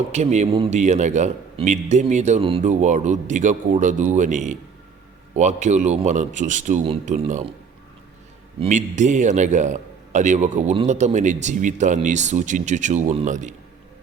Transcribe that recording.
వాక్యం ఏముంది అనగా, మిద్దె మీద నుండువాడు దిగకూడదు అని వాక్యంలో మనం చూస్తూ ఉంటున్నాం. మిద్దె అనగా అది ఒక ఉన్నతమైన జీవితాన్ని సూచించుచూ ఉన్నది.